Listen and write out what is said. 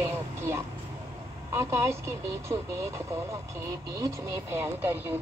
प्रयोग किया। आकाश के बीचों बीच दोनों के बीच में भयंकर युद्ध।